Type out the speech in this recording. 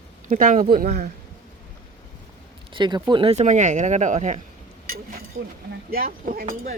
มึงตั้งกระปุ่นมาหา เส้นกระปุ่นเฮ้ยจะมาใหญ่กันแล้วก็ดอกแท้ ปุ่นนะ เดี๋ยวกูให้มึงเบิ่ง